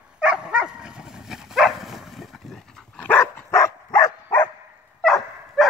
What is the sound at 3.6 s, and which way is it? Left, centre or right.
Dog, left.